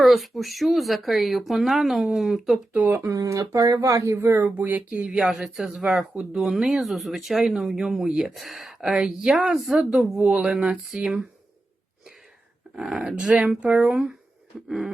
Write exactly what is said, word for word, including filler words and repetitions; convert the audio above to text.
Розпущу, закрию по-нановому, тобто переваги виробу, який в'яжеться зверху до низу, звичайно, в ньому є. Я задоволена цим джемпером.